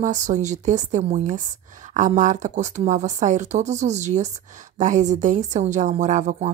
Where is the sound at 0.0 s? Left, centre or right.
Right.